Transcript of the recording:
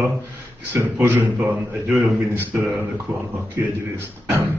Hiszen Pozsonyban egy olyan miniszterelnök van, aki egyrészt